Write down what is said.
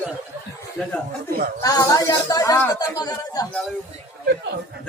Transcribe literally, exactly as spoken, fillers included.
நான்லாம் இறந்தா இறந்துட்டேன் மகாராஜா.